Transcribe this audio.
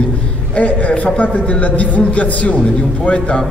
Fa parte della divulgazione di un poeta.